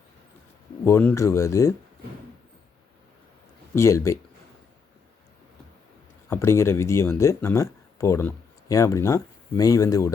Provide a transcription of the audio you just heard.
ஒன்றுவது இயல்பே அப்படிங்கிற விதியை வந்து நம்ம போடணும். ஏன் அப்படின்னா மெய் வந்து உடல்.